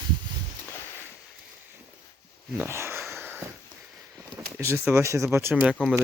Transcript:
No. Jeszcze sobie właśnie zobaczymy, jaką będę.